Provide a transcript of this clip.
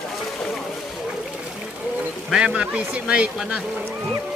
May mga pisi, may kuan na.